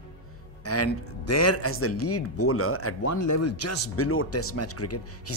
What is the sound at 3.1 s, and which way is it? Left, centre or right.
Speech, left.